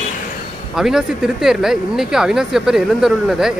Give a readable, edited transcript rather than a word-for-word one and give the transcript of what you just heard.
அவிநாசி திருத்தேரில் இன்னைக்கு அவிநாசி அப்பர் எழுந்தருள்னதை.